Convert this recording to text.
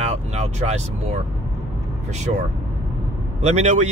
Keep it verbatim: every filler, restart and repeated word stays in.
Out and I'll try some more for sure. Let me know what you